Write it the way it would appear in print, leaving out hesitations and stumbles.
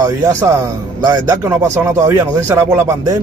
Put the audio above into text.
Todavía, la verdad que no ha pasado nada todavía, no sé si será por la pandemia.